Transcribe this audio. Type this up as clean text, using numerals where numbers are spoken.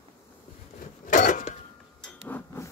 (no speech)